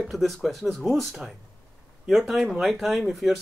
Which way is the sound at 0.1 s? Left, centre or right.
Centre.